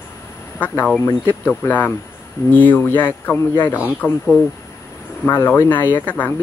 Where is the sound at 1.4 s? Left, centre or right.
Left.